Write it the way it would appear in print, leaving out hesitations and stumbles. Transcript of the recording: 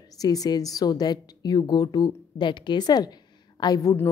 She says, so that you go to that Kesar. I would not.